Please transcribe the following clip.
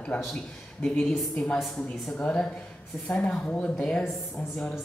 Que eu acho que deveria ter mais polícia. Agora, você sai na rua 10, 11 horas.